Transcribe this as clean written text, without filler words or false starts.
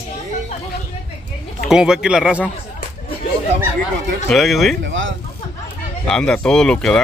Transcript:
¿Cómo ve aquí la raza? ¿Verdad que sí? Anda todo lo que da.